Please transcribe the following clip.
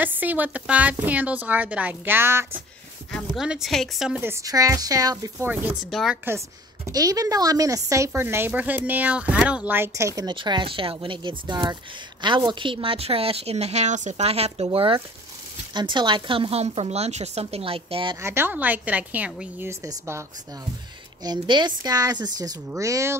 Let's see what the 5 candles are that I got. I'm going to take some of this trash out before it gets dark, because even though I'm in a safer neighborhood now, I don't like taking the trash out when it gets dark. I will keep my trash in the house if I have to work until I come home from lunch or something like that. I don't like that I can't reuse this box though. And this, guys, is just really